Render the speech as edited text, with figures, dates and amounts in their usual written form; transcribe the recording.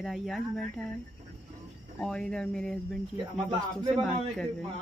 मेरा याश बैठा है और इधर मेरे हस्बैंड जी अपने दोस्तों से बात कर रहे हैं।